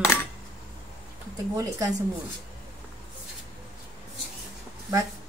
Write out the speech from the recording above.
Kita golekkan semua.